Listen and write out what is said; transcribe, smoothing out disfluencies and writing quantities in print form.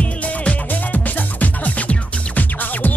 (no speech)